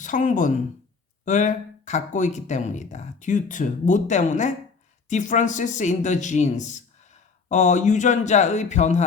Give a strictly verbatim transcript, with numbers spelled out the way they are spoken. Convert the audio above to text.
성분을 갖고 있기 때문이다. Due to 뭐 때문에? Differences in the genes. 어, 유전자의 변화.